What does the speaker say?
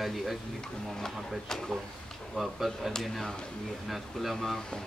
لأجلكم ومحبتكم، وقد أذن لي أن أدخل معكم.